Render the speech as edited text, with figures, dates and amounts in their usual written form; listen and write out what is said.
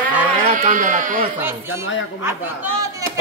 Ahora ya cambia la cosa. Ya no haya como es para.